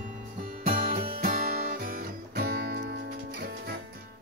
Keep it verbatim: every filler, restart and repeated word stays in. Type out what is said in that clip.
(no speech)